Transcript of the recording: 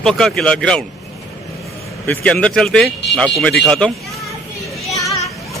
पक्का किला ग्राउंड। इसके अंदर चलते हैं, आपको मैं दिखाता हूँ।